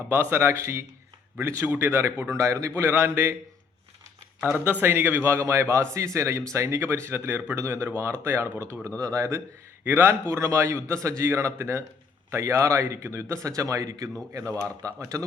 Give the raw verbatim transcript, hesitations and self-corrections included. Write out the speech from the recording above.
Abbas Araghchi വിളിച്ചുകൂട്ടിയത് റിപ്പോർട്ടുണ്ടായിരുന്നു. ഇപ്പോൾ ഇറാന്റെ അർദ്ധ സൈനിക വിഭാഗമായ ബാസി സേനയും സൈനിക പരിശീലനത്തിൽ ഏർപ്പെടുന്നു എന്നൊരു വാർത്തയാണ് പുറത്തു വരുന്നത്. അതായത് ഇറാൻ പൂർണ്ണമായി യുദ്ധസജ്ജീകരണത്തിന് തയ്യാറായിരിക്കുന്നു, യുദ്ധസജ്ജമായിരിക്കുന്നു എന്ന വാർത്ത. മറ്റൊന്ന്.